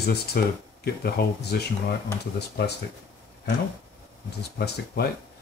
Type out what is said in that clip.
This to get the whole position right onto this plastic panel, onto this plastic plate.